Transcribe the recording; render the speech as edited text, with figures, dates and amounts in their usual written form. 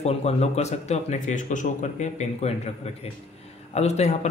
Phone को unlock कर सकते हो अपने फेस को शो करके, पिन को एंटर करके। अब दोस्तों यहाँ पर।